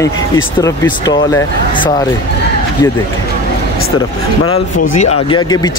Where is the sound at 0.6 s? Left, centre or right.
Centre.